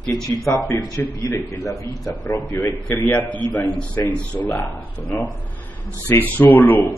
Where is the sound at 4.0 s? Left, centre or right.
Left.